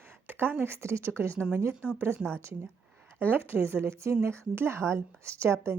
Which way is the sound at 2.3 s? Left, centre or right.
Right.